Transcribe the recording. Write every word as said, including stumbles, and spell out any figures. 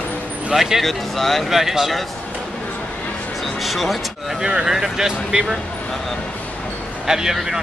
You like it? Good design, good What about his shirt? colors. It's a little short. Have you ever heard of Justin Bieber? Uh-uh. Have you ever been on